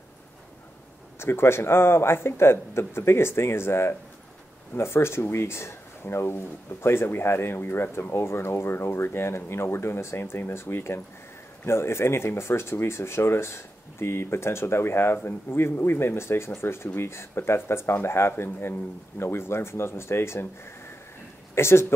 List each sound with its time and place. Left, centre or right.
1.2 s speech: left
21.5 s speech: left